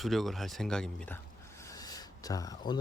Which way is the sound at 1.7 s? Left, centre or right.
Centre.